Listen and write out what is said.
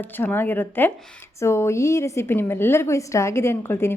ಚೆನ್ನಾಗಿರುತ್ತೆ. ಸೊ ಈ ರೆಸಿಪಿ ನಿಮ್ಮೆಲ್ಲರಿಗೂ ಇಷ್ಟ ಆಗಿದೆ ಅಂದ್ಕೊಳ್ತೀನಿ.